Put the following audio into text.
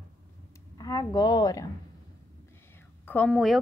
Agora, como eu